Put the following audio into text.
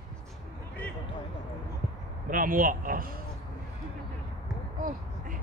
Bra, Moa. Ah.